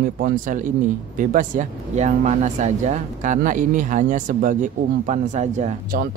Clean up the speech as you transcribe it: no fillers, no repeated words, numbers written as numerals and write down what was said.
Ponsel ini, bebas ya, yang mana saja, karena ini hanya sebagai umpan saja.